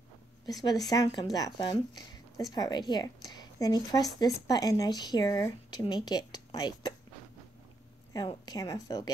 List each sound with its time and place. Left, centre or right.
0.7 s a woman's voice: centre
8.1 s speech: centre